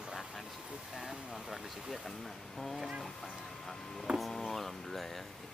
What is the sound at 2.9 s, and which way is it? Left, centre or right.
Speech, centre.